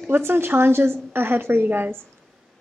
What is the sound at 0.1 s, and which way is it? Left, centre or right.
A woman's voice, right.